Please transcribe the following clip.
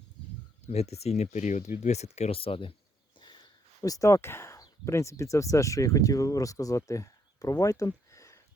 Вегетаційний період від висадки розсади. Ось так. В принципі, це все, що я хотів розказати про Вайтон.